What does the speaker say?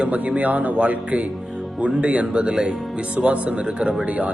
மகிமையான வாழ்க்கை உண்டு என்பதிலே விசுவாசம் இருக்கிறபடியால்.